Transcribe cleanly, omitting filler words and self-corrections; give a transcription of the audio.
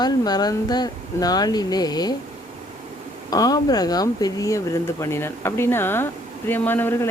மறந்த நாளிலே ஆபிரகாம் பெரிய விருந்து பண்ணினான். அப்படின்னா பிரியமானவர்களே,